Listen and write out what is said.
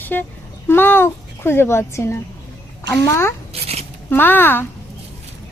সে মাও খুঁজে পাচ্ছি না। মা, মা।